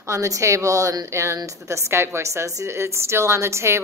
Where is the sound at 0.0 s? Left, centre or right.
Right.